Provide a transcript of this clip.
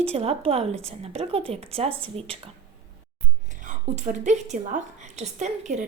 Тіла плавляться, наприклад, як ця свічка. У твердих тілах частинки.